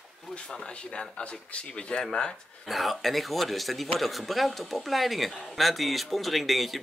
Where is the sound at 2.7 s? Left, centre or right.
Centre.